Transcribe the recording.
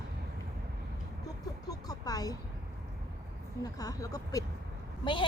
คลุกคลุกคลุกเข้าไป นี่นะคะ แล้วก็ปิด ไม่ให้